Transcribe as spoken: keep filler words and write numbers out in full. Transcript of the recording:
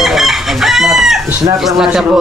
Snack lang Snack sa po.